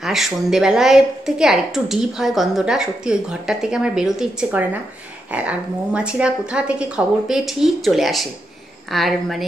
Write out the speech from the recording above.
আর সন্ধেবেলায় থেকে আরেকটু ডিপ হয় গন্ধটা, সত্যি ওই ঘরটা থেকে আমার বেরোতে ইচ্ছে করে না। আর মৌমাছিরা কোথা থেকে খবর পেয়ে ঠিক চলে আসে। আর মানে।